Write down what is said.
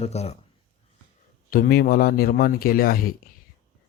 करा. तुम्ही मला निर्माण केले आहे.